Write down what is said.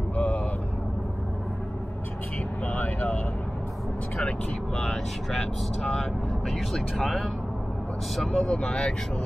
To kind of keep my straps tied. I usually tie them, but some of them I actually